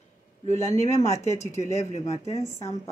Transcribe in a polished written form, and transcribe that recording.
Le lendemain matin, tu te lèves le matin sans.